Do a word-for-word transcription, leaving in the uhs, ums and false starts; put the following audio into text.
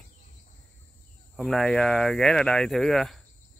Hôm nay ghé ra đây thử.